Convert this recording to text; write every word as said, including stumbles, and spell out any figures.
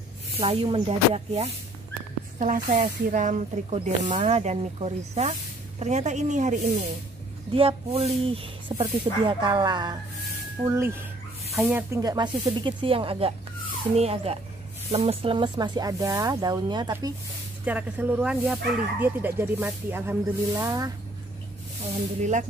Layu mendadak ya. Setelah saya siram trichoderma dan mikorisa, ternyata ini hari ini dia pulih seperti sedia kala. Pulih, hanya tinggal masih sedikit sih yang agak sini agak lemes-lemes masih ada daunnya, tapi secara keseluruhan dia pulih, dia tidak jadi mati. Alhamdulillah. Alhamdulillah.